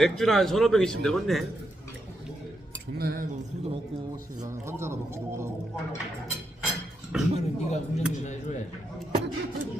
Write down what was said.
맥주나 한 서너 병 있으면 되겠네. 좋네. 너 술도 먹고 씨, 나는 환자나 먹지도 못하고. 그러면 네가 운전기사 해줘야지.